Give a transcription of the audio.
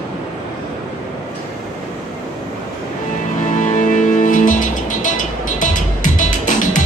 (no speech)